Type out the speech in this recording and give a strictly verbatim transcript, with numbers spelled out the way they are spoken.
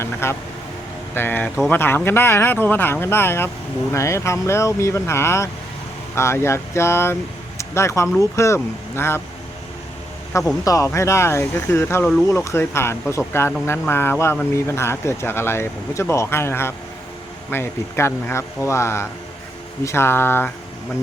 นะครับ แต่โทรมาถามกันได้นะโทรมาถามกันได้ครับอู่ไหนทำแล้วมีปัญหา อาอยากจะ ได้ความรู้เพิ่มนะครับ ถ้าผมตอบให้ได้ก็คือถ้าเรารู้เราเคยผ่านประสบการณ์ตรงนั้นมาว่ามันมีปัญหาเกิดจากอะไร ผมก็จะบอกให้นะครับ ไม่ปิดกั้นนะครับ เพราะว่า วิชามัน